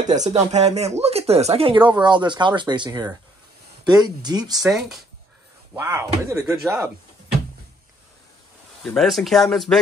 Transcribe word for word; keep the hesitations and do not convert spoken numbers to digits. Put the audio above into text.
That sit down pad, man, look at this. I can't get over all this counter space in here. Big, deep sink. Wow, they did a good job. Your medicine cabinet's big.